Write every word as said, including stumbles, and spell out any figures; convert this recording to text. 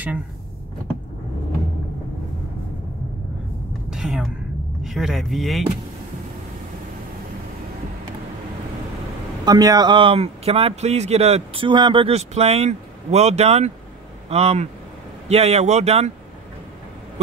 Damn, hear that V eight? Um, yeah, um, can I please get a two hamburgers plain, well done? Um, yeah, yeah, well done.